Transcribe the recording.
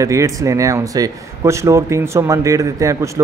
Rates लेने हैं उनसे। कुछ लोग 300 मन रेट देते हैं, कुछ लोग।